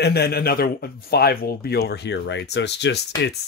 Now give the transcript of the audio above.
And then another 5 will be over here, right? So it's just, it's